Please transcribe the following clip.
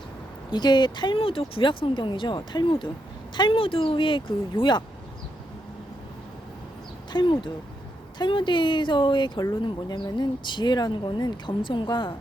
이게 탈무드 구약 성경이죠. 탈무드의 그 요약. 탈무드에서의 결론은 뭐냐면은 지혜라는 거는 겸손과